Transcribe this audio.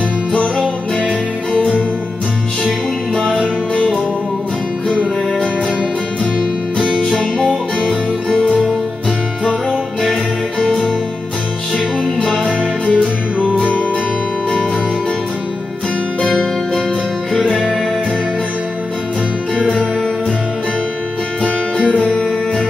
덜어내고 쉬운 말로 그래 좀 모으고 덜어내고 쉬운 말들로 그래 그래 그래.